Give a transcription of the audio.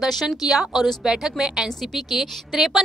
प्रदर्शन किया और उस बैठक में एनसीपी के 53